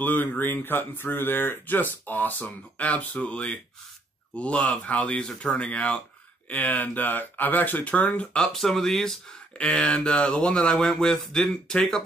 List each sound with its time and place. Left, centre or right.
0.0 s speech: left
8.5 s speech: centre
9.6 s speech: centre